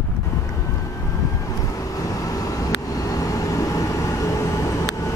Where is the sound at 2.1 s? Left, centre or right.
Left.